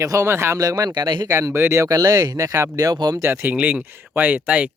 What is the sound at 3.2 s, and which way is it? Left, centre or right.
Speech, right.